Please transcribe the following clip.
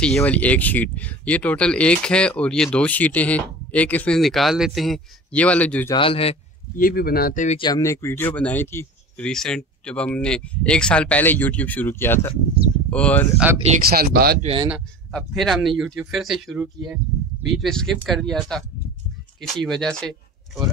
ये वाली एक शीट, ये टोटल एक है और ये दो शीटें हैं, एक इसमें निकाल लेते हैं। ये वाला जो जाल है ये भी बनाते हुए कि हमने एक वीडियो बनाई थी रिसेंट, जब हमने एक साल पहले यूट्यूब शुरू किया था, और अब एक साल बाद जो है ना अब फिर हमने यूट्यूब फिर से शुरू किया है, बीच में स्किप कर दिया था किसी वजह से। और।